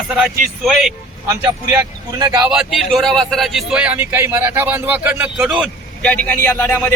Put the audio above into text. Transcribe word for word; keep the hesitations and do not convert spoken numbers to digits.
वासराची सोय, आमच्या पुऱ्या पूर्ण गावातील ढोरावासराची सोय आम्ही काही मराठा बांधवाकडनं करून त्या ठिकाणी या लढ्यामध्ये.